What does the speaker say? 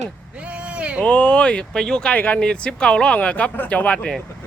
โอ้ย ไปอยู่ใกล้กันนี่ 19 ร่องอะครับเจ้าวัดนี่